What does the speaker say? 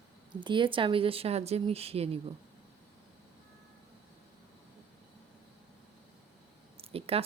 দিয়ে চামিচের সাহায্যে মিশিয়ে নিব। এই।